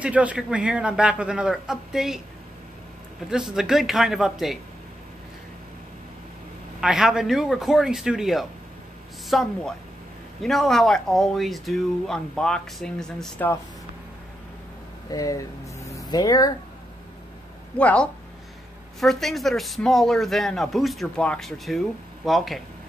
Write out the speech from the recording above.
Josh Crickman here, and I'm back with another update. But this is a good kind of update. I have a new recording studio. Somewhat. You know how I always do unboxings and stuff? There? Well, for things that are smaller than a booster box or two, well, okay.